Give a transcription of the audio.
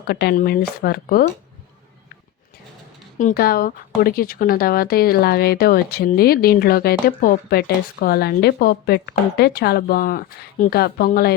ఒక 10 మినిట్స్ వరకు. ఇంకా ఉడికించుకున్న తర్వాత ఇలాగైతే వచ్చింది. దీంట్లోకి అయితే పోపు పెట్టేసుకోవాలండి. పోపు పెట్టుకుంటే చాలా ఇంకా పొంగల్.